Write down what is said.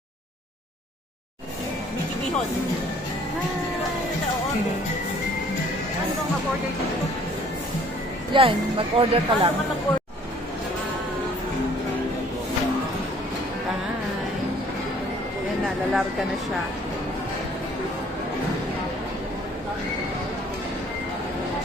Mickey Bihon. Hi. Ano bang mag-order dito? Yan, mag-order ka lang. Ano mag-order? Bye. Yan na, lalarga na siya.